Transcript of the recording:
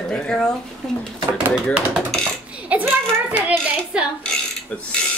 Birthday girl. Birthday girl. It's my birthday today, so. Let's.